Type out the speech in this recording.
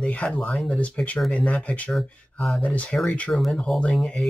The headline that is pictured in that picture, that is Harry Truman holding a